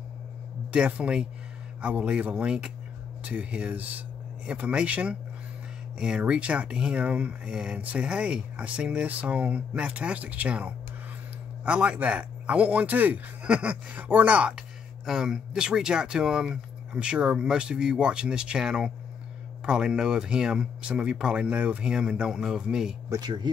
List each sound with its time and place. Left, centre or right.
0.7 s speech: centre
7.5 s speech: centre
7.8 s speech: right